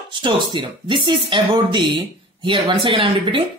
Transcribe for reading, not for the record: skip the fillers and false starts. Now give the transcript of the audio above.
Stokes theorem. This is about the, here once again I am repeating,